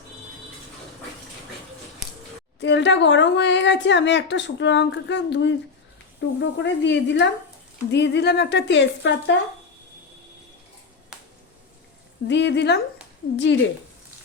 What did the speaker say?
তেলটা গরম হয়ে গেছে, আমি একটা শুকনো লঙ্কাকে দুই টুকরো করে দিয়ে দিলাম। দিয়ে দিলাম একটা তেজপাতা, দিয়ে দিলাম জিরে।